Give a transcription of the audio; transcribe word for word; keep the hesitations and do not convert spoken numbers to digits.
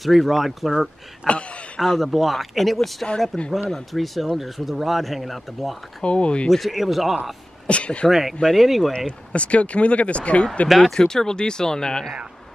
Three rod clerk out, out of the block, and it would start up and run on three cylinders with a rod hanging out the block. Holy! Which it was off the crank. But anyway, let's go. Can we look at this coupe? The blue coupe. Turbo diesel on that. Yeah.